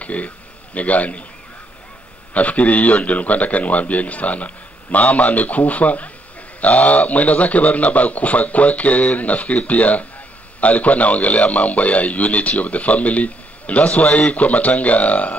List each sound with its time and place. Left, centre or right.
0.0 s a man's voice: left
2.3 s a man's voice: left